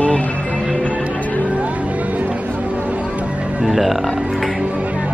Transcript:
Look.